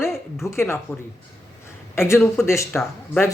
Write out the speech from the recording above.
ঢুকে না পড়ি। একজন উপদেষ্টা বা।